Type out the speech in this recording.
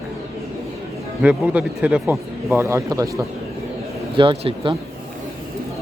Ve burada bir telefon var arkadaşlar. Gerçekten.